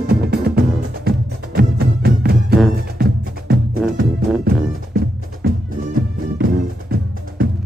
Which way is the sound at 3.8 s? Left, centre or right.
Centre.